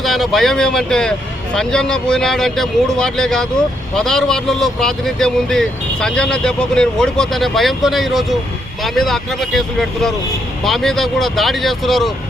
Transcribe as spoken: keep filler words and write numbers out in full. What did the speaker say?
ఆయన భయం ఏమంటే సంజన్న పోయినాడంటే మూడు వార్డులే కాదు పదహారు వార్డులలో ప్రాతినిధ్యం ఉంది, సంజన్న దెబ్బకు నేను ఓడిపోతానే భయంతోనే ఈరోజు మా మీద అక్రమ కేసులు పెడుతున్నారు, మా మీద కూడా దాడి చేస్తున్నారు.